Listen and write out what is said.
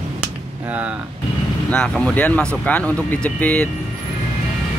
Nah, kemudian masukkan untuk dijepit.